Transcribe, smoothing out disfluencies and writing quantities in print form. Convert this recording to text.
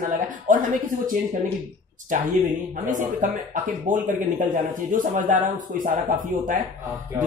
लगा। और हमें किसी को चेंज करने की चाहिए भी नहीं, हमें सिर्फ आके बोल करके निकल जाना चाहिए। जो समझदार है उसको इशारा काफी होता है।